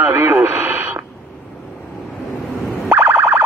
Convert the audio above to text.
Virus.